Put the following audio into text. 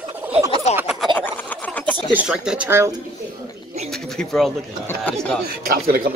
You just strike that child? People are all looking. I had to stop. Cop's gonna come.